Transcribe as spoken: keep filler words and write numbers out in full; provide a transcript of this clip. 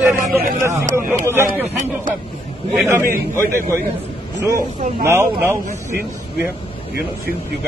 এটা আমি ওইটাই কই। So now now since we have you know since you.